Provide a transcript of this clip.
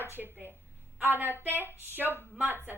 Бачити, а на те, щоб мацати.